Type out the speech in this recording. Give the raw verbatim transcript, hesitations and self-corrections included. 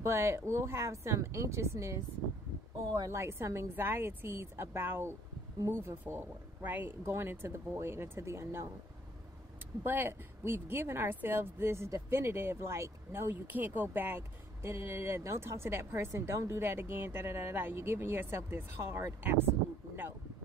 But we'll have some anxiousness or like some anxieties about moving forward, right? Going into the void, into the unknown. But we've given ourselves this definitive, like, no, you can't go back. Da, da, da, da, don't talk to that person. Don't do that again. Da, da, da, da, da. You're giving yourself this hard, absolute no.